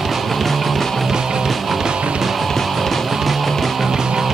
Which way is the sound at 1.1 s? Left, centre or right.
Centre.